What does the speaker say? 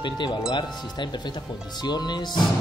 Evaluar si está en perfectas condiciones.